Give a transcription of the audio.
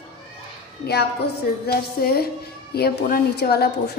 ये आपको सिजर से ये पूरा नीचे वाला पोर्शन।